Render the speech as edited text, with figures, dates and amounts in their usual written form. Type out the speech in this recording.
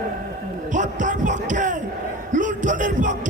হত্যার পক্ষে, লুণ্ঠনের পক্ষে।